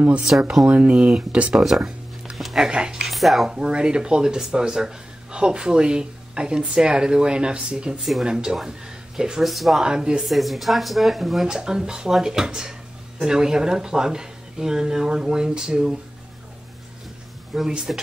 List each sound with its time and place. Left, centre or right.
0.7 s speech: right
3.0 s speech: centre
3.5 s speech: centre
9.8 s speech: centre
10.2 s speech: centre
17.6 s speech: centre